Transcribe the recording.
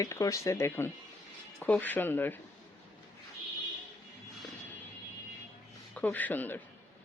করছে দেখুন, খুব সুন্দর, খুব সুন্দর।